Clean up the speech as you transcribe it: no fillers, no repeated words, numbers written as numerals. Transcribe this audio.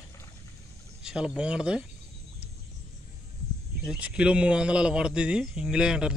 చాలా బాగుంటుంది. ఇది వచ్చి కిలో 300 అలా పడుతుంది. ఇది ఇంగిలే అంటారు.